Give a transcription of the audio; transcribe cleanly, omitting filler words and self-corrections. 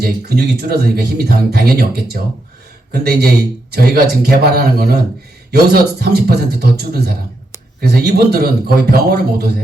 이제 근육이 줄어드니까 힘이 당연히 없겠죠. 근데 이제 저희가 지금 개발하는 거는 여기서 30% 더 줄은 사람. 그래서 이분들은 거의 병원을 못 오세요.